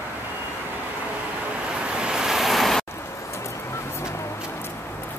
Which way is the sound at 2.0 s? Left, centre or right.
Centre.